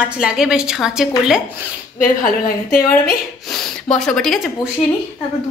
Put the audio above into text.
ছাঁচ লাগে, বেশ ছাঁচে করলে বেশ ভালো লাগে। তো এবার আমি বসাবো, ঠিক আছে, বসিয়ে নিই, তারপর।